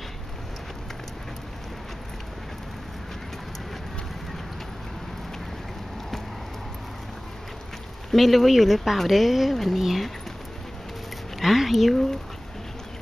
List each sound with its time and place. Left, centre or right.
8.1 s speech: centre
11.3 s speech: centre